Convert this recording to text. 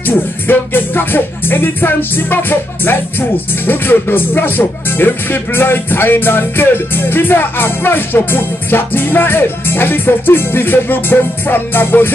You don't get cock up anytime she back up like juice. The blood does splash up. Them flip like kind and dead. Me nah ask my shop put cat in her head. Calico 57 come from Nago.